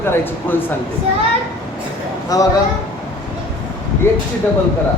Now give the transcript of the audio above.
करायची कोण सांगते? हा बघा, एकची डबल करा.